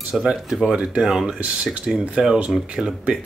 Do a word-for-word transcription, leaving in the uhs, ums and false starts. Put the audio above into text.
So that divided down is sixteen thousand kilobits.